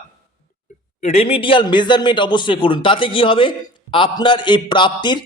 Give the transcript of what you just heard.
Remedial measurement অবশ্যই করুন। তাতে কি হবে, আপনার এই প্রাপ্তির।